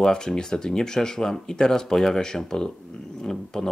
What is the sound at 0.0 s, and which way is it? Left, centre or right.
Speech, centre.